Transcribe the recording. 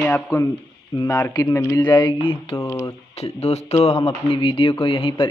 आपको मार्केट में मिल जाएगी। तो दोस्तों हम अपनी वीडियो को यहीं पर।